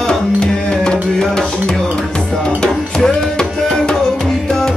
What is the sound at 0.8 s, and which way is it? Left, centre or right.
Music, centre.